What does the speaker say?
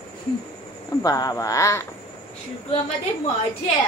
বাবা, শুকু আমাদের মজা।